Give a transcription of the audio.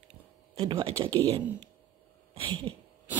Dua aja gen.